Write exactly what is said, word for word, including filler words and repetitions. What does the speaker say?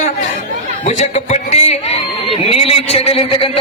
ಭುಜಕ್ಕೆ ಪಟ್ಟಿ, ನೀಲಿ ಚಡ್ಡಿಲಿರ್ತಕ್ಕಂಥ.